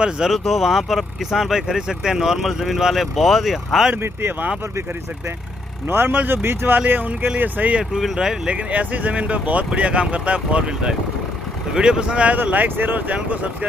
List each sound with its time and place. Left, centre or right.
0.0 s speech: centre
3.9 s speech: right
5.9 s speech: right
8.0 s speech: centre